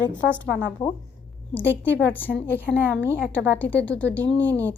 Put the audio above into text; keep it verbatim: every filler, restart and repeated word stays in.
Breakfast বানাবো। দেখতেই পাচ্ছেন, এখানে আমি একটা বাটিতে দুটো ডিম নিয়ে নিয়েছি।